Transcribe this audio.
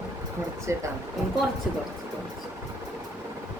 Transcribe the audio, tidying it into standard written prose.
കുറച്ചിട്ടാ. കുറച്ച് കുറച്ച് കുറച്ച്.